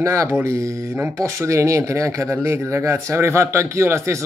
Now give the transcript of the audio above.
Napoli, non posso dire niente neanche ad Allegri, ragazzi, avrei fatto anch'io la stessa.